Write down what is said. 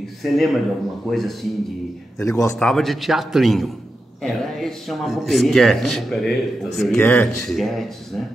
Você lembra de alguma coisa assim de... Ele gostava de teatrinho. Era, eles chamavam operetas, Esquete. Né? Operetas. Esquete. Esquetes, né?